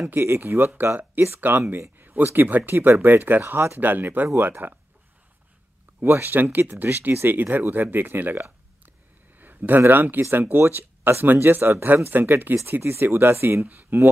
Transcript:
के एक युवक का इस काम में उसकी भट्ठी पर बैठकर हाथ डालने पर हुआ था। वह शंकित दृष्टि से इधर उधर देखने लगा। धनराम की संकोच, असमंजस और धर्म संकट की स्थिति से उदासीन।